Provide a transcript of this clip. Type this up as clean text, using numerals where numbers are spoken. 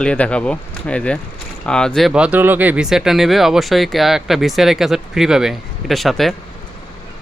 চালিয়ে দেখাবো। এই যে, আর যে ভদ্রলোক এই ভিসিআরটা নেবে অবশ্যই একটা ভিসিআরের ক্যাসেট ফ্রি পাবে এটার সাথে।